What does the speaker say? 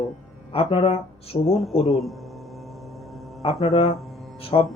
আপনারা শ্রবণ করুন। আপনারা সব।